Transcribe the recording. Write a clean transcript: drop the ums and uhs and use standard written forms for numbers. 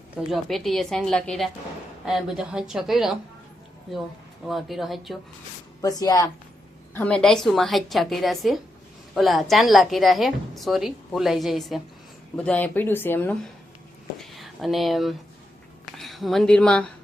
તો જો આ પેટીએ સાંડલા કર્યા, આ બધા હંચો કર્યો, જો આ કર્યો હંચો. પછી આ અમે ડાયસુમાં હાચ્છા કર્યા છે, ઓલા ચાંદલા કર્યા છે, સોરી ભૂલાઈ જાય છે. બધું અહીંયા પડ્યું છે એમનું. અને મંદિરમાં.